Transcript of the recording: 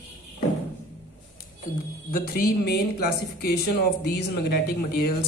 The three main classification of these magnetic materials